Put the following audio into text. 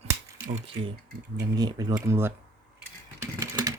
โอเค อย่างนี้เป็นรถตำรวจ